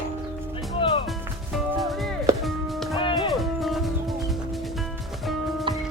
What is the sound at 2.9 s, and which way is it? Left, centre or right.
Music, centre.